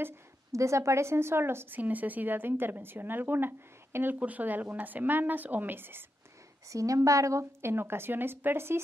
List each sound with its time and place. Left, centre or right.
0.5 s a woman's voice: right
1.8 s speech: right
4.2 s a woman's voice: right
6.7 s a woman's voice: right
7.6 s speech: right